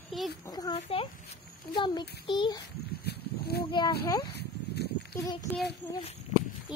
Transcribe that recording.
ये घास है, पूरा मिट्टी हो गया है। ये देखिए।